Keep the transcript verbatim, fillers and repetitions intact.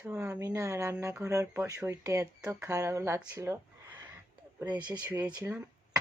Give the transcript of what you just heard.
তো আমি না রান্না করার পর শরীরটা এত খারাপ লাগছিল, তারপরে এসে শুয়েছিলাম।